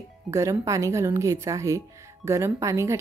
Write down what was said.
गरम पाणी घालून घ्यायचं आहे. गरम पाणी.